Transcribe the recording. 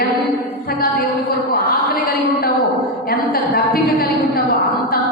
ఎంతగా దేవుని కొరకు ఆకలి కలిగి ఉంటావో, ఎంత దప్పిక కలిగి ఉంటావో అంత.